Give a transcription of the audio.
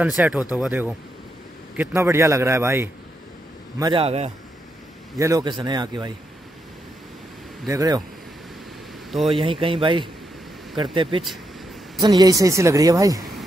Sunset होता हुआ देखो कितना बढ़िया लग रहा है भाई, मज़ा आ गया। ये लोकेशन है यहाँ की भाई, देख रहे हो। तो यहीं कहीं भाई करते पिच, यही सही सी लग रही है भाई।